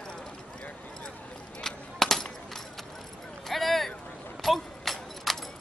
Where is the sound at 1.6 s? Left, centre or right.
Centre.